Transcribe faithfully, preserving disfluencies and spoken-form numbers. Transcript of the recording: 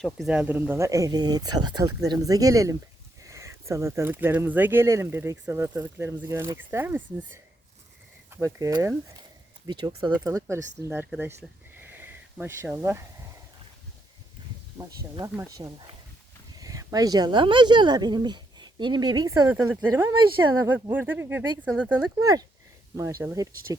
Çok güzel durumdalar. Evet, salatalıklarımıza gelelim. Salatalıklarımıza gelelim. Bebek salatalıklarımızı görmek ister misiniz? Bakın, birçok salatalık var üstünde arkadaşlar. Maşallah. Maşallah maşallah. Maşallah maşallah benim benim bebek salatalıklarıma maşallah. Bak, burada bir bebek salatalık var. Maşallah, hep çiçek.